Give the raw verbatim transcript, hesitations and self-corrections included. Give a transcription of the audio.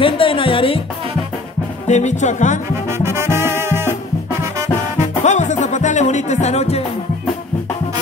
Gente de Nayarit, de Michoacán. Vamos a zapatearle bonito esta noche.